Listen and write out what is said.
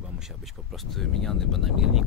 Chyba musiał być po prostu wymieniony, bo na mierniku.